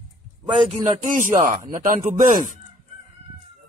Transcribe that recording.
Bike inatisha na turn to base.